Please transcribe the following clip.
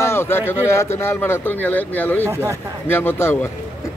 O sea que no le dejaste nada al Maratón, ni al Olimpia, ni al Motagua.